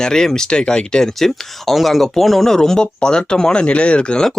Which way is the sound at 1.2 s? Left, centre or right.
Centre.